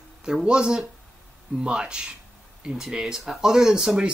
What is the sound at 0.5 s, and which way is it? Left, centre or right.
Speech, centre.